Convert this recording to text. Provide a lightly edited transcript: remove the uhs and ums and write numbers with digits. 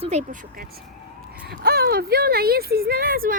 Tutaj poszukać. O, Wiola, jesteś, znalazłam!